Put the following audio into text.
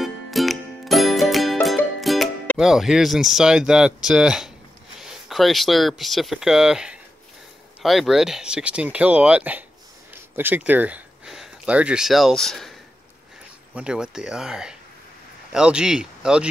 Well, here's inside that Chrysler Pacifica hybrid, 16 kilowatt. Looks like they're larger cells. Wonder what they are. LG.